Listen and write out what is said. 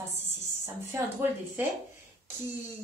Ça me fait un drôle d'effet qui...